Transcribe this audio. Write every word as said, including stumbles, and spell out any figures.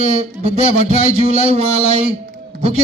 विद्या भट्टराईज्यूलाई उहाँलाई। बुके।